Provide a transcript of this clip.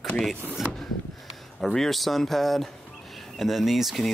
Create a rear sunpad, and then these can